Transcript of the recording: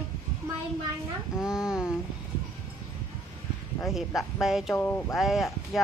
ម៉ៃម៉ាញ់ណា ហើយរៀបដាក់បែចូលបែ។